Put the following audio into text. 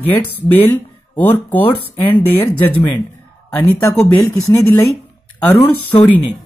Gets bail और courts and their judgement. Anita को bell किसने दिलाई? अरुण शौरी ने।